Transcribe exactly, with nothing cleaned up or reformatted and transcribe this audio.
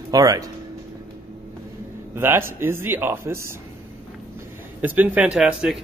All right. That is the office. It's been fantastic.